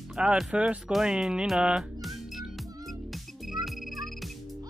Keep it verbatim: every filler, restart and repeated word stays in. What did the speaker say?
Our first coin, Nina.